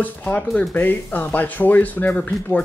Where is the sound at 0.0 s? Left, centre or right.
Left.